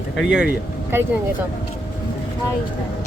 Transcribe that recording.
കഴിയാ കഴിയാ. കഴിക്കണം കേട്ടോ. ഹായ്.